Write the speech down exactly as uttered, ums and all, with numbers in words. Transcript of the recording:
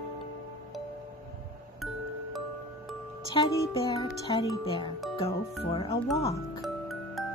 Teddy bear, teddy bear, go for a walk.